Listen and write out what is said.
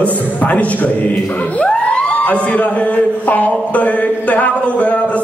Spanish गई। I see the.